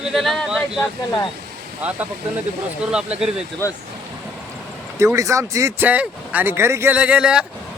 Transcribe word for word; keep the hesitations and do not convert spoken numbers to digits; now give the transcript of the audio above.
आता फक्त नदी क्रॉस करून आपल्या घरी जायचं बस. तेवढीच आमची इच्छा आहे. आणि घरी गेल्या गेल्या.